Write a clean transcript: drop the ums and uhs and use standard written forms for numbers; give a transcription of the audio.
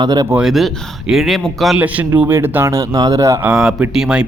നാദിറ പോയത്. 7.75 ലക്ഷം രൂപയെടുത്താണ് നാദിറ പെട്ടിയുമായി.